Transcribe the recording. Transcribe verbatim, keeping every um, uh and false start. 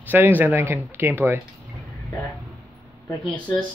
Settings and then can gameplay. Okay. Braking assist.